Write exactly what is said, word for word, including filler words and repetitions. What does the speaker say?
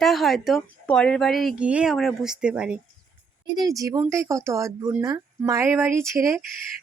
হয়তো পরের বাড়ি গিয়ে আমরা বুঝতে পারি। এদের জীবনটাই কত অদ্ভুত না, মায়ের বাড়ি ছেড়ে।